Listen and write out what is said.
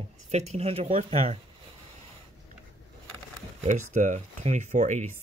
It's 1500 horsepower. There's the 2486.